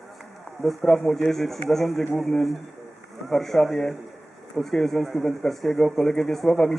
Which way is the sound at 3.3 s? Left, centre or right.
Centre.